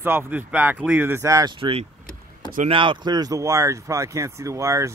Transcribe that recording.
Off of this back lead of this ash tree. So now it clears the wires. You probably can't see the wires.